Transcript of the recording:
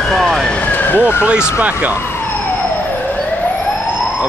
5. More police backup.